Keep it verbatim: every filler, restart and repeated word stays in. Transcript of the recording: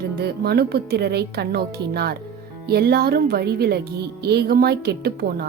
மனுபுத்திரரைக் கண்ணோக்கினார். எல்லாரும் வழிவிலகி ஏகமாய்க் கெட்டுப்போனார்கள்.